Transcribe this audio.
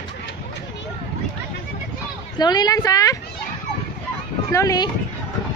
Slowly, Lance, ah. Slowly.